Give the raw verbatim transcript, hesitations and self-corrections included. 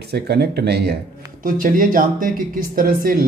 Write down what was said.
से कनेक्ट नहीं है। तो चलिए जानते हैं कि किस तरह से।